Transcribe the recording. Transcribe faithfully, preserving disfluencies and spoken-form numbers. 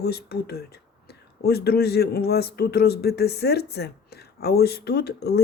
Ось путають. Ось, друзі, у вас тут розбите серце, а ось тут.